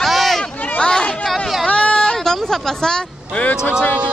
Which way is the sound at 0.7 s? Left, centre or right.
Centre.